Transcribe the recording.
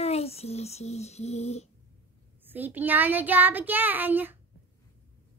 Sleeping on the job again.